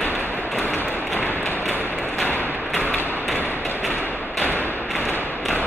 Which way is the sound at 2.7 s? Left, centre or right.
Left.